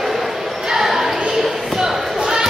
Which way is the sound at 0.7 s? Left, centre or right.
Centre.